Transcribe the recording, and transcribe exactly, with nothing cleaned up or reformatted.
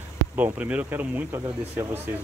Bom, primeiro eu quero muito agradecer a vocês.